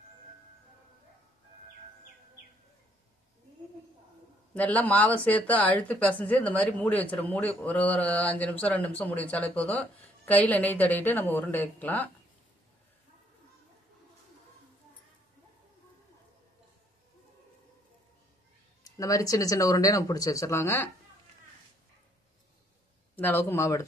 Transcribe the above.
நல்லா மாவை சேர்த்து அழுத்தி பிசைஞ்சு இந்த மாதிரி மூடி வச்சிடும். மூடி ஒரு 5 நிமிஷம் 2 நிமிஷம் மூடி வச்சாலே போதும். கையில் நெய் தடவிட்டு நம்ம உருண்டை வைக்கலாம். இந்த மாதிரி சின்ன சின்ன உருண்டையை நம்ம பிடிச்சி வச்சிடலாங்க. இந்த அளவுக்கு மாவு எடுத்து.